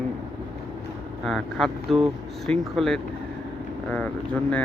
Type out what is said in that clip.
খাদ্য শৃঙ্খলের জন্য।